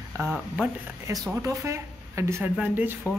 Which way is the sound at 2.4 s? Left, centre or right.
Right.